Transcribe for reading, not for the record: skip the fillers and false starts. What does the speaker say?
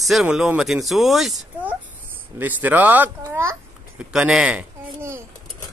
قول لهم ما تنسوش الاشتراك في القناة.